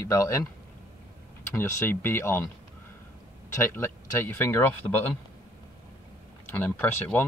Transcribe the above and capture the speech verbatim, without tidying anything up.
Belt in, and you'll see B on. Take, take your finger off the button and then press it once.